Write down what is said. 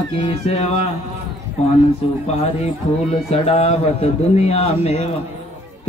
की सेवा, पान सुपारी फूल चढ़ावत दुनिया मेवा।